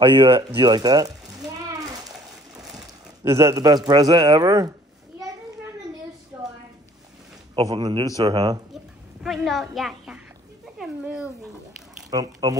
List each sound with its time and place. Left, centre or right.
0.0 s speech: centre
3.3 s speech: centre
6.3 s a sound: centre
7.5 s speech: centre
9.2 s a woman's voice: centre
12.1 s speech: centre